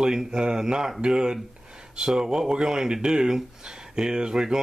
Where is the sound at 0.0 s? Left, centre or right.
Centre.